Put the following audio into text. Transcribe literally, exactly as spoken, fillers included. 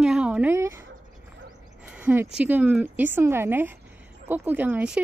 하원을 지금 이 순간에 꽃 구경을 실.